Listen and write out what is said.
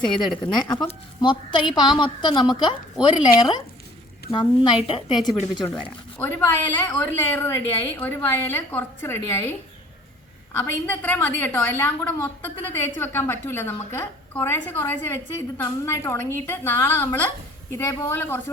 ചെയ്തെടുക്കുന്നത്. അപ്പം മൊത്തം ഈ പാ മൊത്തം നമുക്ക് ഒരു ലെയർ നന്നായിട്ട് തേച്ച് പിടിപ്പിച്ചുകൊണ്ട് വരാം. ഒരു പായല് ഒരു ലെയർ റെഡിയായി, ഒരു പായല് കുറച്ച് റെഡിയായി. അപ്പം ഇന്ന് ഇത്രയും മതി കേട്ടോ. എല്ലാം കൂടെ മൊത്തത്തിൽ തേച്ച് വെക്കാൻ പറ്റൂല നമുക്ക്. കുറേശ്ശെ കുറേശ്ശെ വെച്ച് ഇത് നന്നായിട്ട് ഉണങ്ങിയിട്ട് നാളെ നമ്മൾ ഇതേപോലെ കുറച്ച്.